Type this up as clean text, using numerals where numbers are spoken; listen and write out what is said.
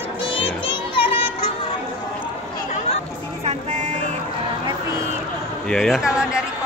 Di sini santai, happy. Iya ya. Kalau dari